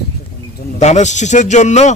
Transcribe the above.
ধানের শীষের জন্য।